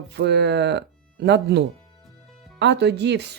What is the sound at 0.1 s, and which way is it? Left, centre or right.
Speech, right.